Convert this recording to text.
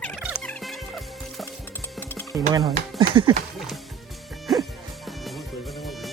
นี่บ่แม่นหอย